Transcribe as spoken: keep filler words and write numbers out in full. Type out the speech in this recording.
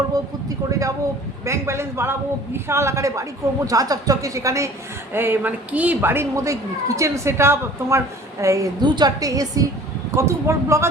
করবো, ফুর্তি করে যাব, ব্যাংক ব্যালেন্স বাড়াবো, বিশাল আকারে বাড়ি করবো, ঝা চকচকে সেখানে, মানে কি বাড়ির মধ্যে kitchen set up, তোমার দু চারটে এসি, কত বড় ব্লগার।